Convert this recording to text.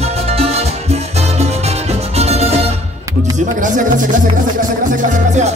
Muchísimas gracias, gracias, gracias, gracias, gracias, gracias, gracias, gracias.